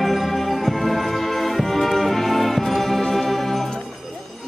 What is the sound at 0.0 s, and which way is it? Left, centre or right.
Music, centre.